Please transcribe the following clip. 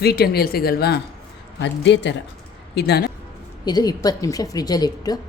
Sweet ಅಂಗಡಿಯಲ್ಲಿ ಸಿಗಲ್ವಾ, ಅದೇ ಥರ. ಇದು 20 ನಿಮಿಷ ಫ್ರಿಜ್ಜಲ್ಲಿಟ್ಟು.